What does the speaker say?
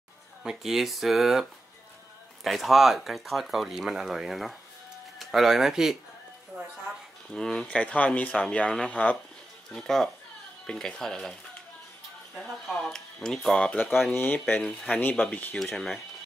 เมื่อกี้ซื้อไก่ทอด ไก่ทอดเกาหลีมันอร่อยนะเนาะ อร่อยไหมพี่ อร่อยครับ ไก่ทอดมีสามอย่างนะครับ นี่ก็เป็นไก่ทอดอะไร ไก่ทอดกรอบ อันนี้กรอบแล้วก็อันนี้เป็น honey barbecue ใช่ไหม